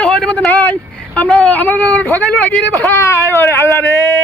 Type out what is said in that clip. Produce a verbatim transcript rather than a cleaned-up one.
হয় মধ্যে নাই, আমরা আমরা ঠকাইলো নাকি রে ভাই? ওরে আল্লাহ রে।